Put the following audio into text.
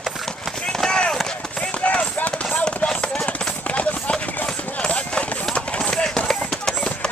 Chin down! Chin down! Grab the pad with the opposite hand. Grab the pad with the opposite hand. That's it. Stay.